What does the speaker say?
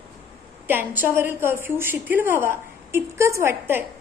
त्यांच्यावरील कर्फ्यू शिथिल व्हावा इतकंच वाटतंय.